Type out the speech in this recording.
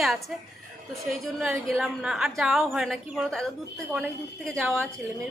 আছে, তো সেই জন্য আর গেলাম না। আর যাওয়াও হয় না, কি বলতো, এত দূর থেকে, অনেক দূর থেকে যাওয়া, ছেলে মেয়ের।